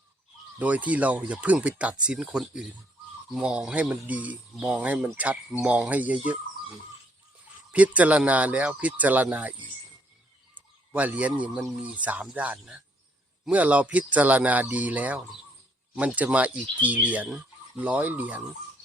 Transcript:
โดยที่เราอย่าเพิ่งไปตัดสินคนอื่น มองให้มันดี มองให้มันชัด มองให้เยอะๆพิจารณาแล้วพิจารณาอีก ว่าเหรียญนี่มันมีสามด้านนะ เมื่อเราพิจารณาดีแล้ว มันจะมาอีกกี่เหรียญ100เหรียญ